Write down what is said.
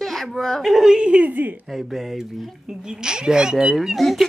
Deborah. Who is it? Hey, baby. Dad, Daddy.